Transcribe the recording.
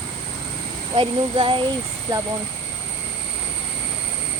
വരുന്നു ഗൈസ്, പോണു.